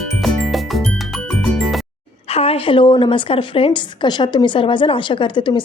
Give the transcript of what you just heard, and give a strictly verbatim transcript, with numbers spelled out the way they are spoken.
हाय, hello, नमस्कार friends, कशात तुम्ही सर्वजण? आशा करते तुम्ही.